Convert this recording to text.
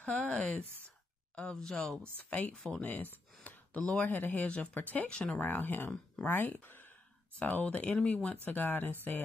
Because of Job's faithfulness, the Lord had a hedge of protection around him, right? So the enemy went to God and said,